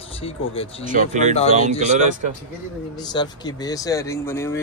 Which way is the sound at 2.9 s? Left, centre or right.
Centre.